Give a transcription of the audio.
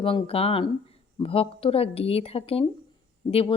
এবং গান ভক্তরা গেয়ে থাকেন।